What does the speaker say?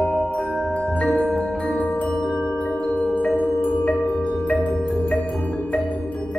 (no speech)